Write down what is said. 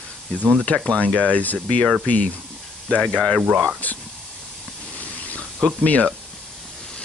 He's one of the Techline guys at BRP. That guy rocks. Hooked me up.